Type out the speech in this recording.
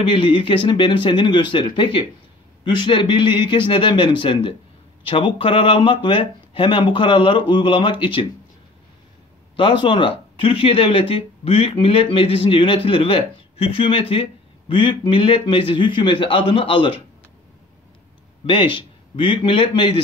Birliği ilkesinin benimsendiğini gösterir. Peki Güçler Birliği ilkesi neden benimsendi? Çabuk karar almak ve hemen bu kararları uygulamak için. Daha sonra Türkiye Devleti Büyük Millet Meclisi'nce yönetilir ve hükümeti Büyük Millet Meclisi hükümeti adını alır. 5. Büyük Millet Meclisi.